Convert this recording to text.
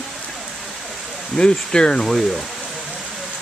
New steering wheel.